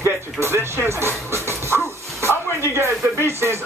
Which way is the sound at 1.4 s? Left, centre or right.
Right.